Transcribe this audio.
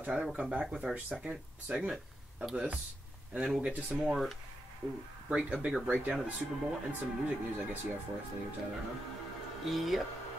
Tyler will come back with our second segment of this, and then we'll get to some more a bigger breakdown of the Super Bowl and some music news, I guess you have for us later, Tyler, huh? Yep.